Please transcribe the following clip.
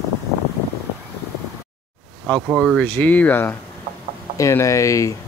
Aqua Regia in a